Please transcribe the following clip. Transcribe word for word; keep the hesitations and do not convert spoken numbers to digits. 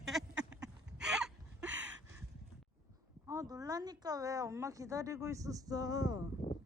아, 놀라니까 왜 엄마 기다리고 있었어?